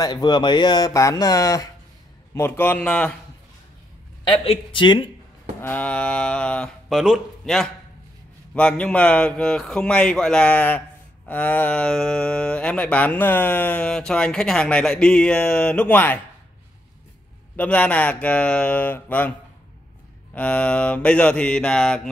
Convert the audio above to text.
Lại vừa mới bán một con FX9 Plus nhá. Vâng, nhưng mà không may gọi là em lại bán cho anh khách hàng này lại đi nước ngoài. Đâm ra là vâng, bây giờ thì là.